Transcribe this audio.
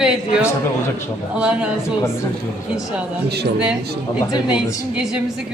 Ediyor. Bu sefer olacak inşallah. Allah razı olsun. Kalbimize gidiyoruz. İnşallah. Biz de Edirne Allah hayırlı için gecemizi.